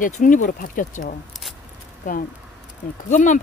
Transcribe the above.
이제 중립으로 바뀌었죠. 그러니까 그것만.